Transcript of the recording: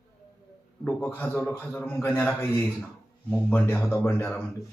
डोकं खाजवलं खाजवलं, मग गण्याला काही येईच ना. मग बंड्या होता, बंड्याला म्हणले.